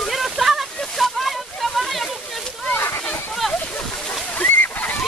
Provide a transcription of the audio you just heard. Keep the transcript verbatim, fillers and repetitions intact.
И русалочку сховаем, сховаем у гнездо, у гнездо.